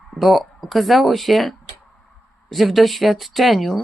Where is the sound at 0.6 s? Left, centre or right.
Centre.